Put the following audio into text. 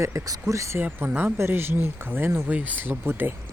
Екскурсія по набережній Калинової Слободи.